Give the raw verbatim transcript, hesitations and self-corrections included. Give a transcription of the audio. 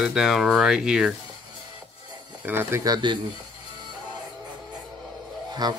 It down right here. And I think I didn't. How